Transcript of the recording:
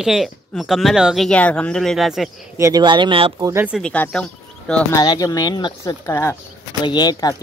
मुकम्मल हो गई है अल्हम्दुलिल्लाह से। ये दीवारें मैं आपको उधर से दिखाता हूँ। तो हमारा जो मेन मकसद था वो ये था कि।